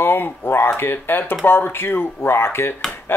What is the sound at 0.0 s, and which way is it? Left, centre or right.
Speech, left.